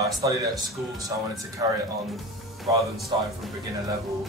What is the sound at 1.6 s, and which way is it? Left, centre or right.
Speech, centre.